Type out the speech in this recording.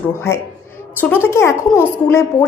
হয়। ছোট থেকে এখনও স্কুলে পড়ে।